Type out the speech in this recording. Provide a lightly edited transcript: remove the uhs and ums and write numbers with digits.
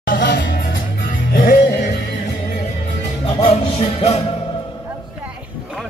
Hey, I'm all shook up.